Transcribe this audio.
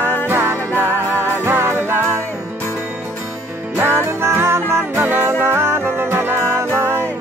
La la la la la la la la la la la la la la.